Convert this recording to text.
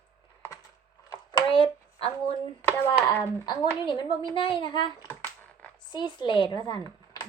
Grape องุ่นแต่ว่าองุ่นอยู่นี่มันบ่มีในนะคะ Seedless ว่าซั่น